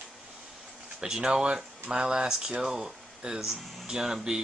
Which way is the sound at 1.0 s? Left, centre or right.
Centre.